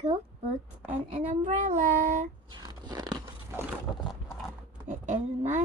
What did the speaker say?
Coat, boots, and an umbrella. It is my.